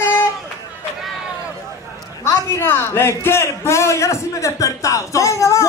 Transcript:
¡Máquina! Let's get it, boy. Ahora sí me he despertado. Venga, va.